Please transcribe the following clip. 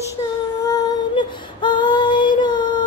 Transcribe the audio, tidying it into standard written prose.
I know.